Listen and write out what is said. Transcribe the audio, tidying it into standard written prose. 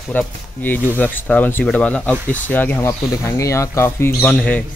पूरा ये जो वृक्ष था बंसीवट वाला। अब इससे आगे हम आपको दिखाएंगे, यहाँ काफ़ी वन है।